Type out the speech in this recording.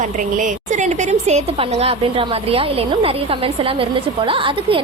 பண்றீங்களே, so ரெண்டு பேரும் சேர்த்து பண்ணுங்க அப்படின்ற மாதிரியா, இல்ல இன்னும் நிறைய கமெண்ட்ஸ் எல்லாம் இருந்துச்சு போல. அதுக்கு.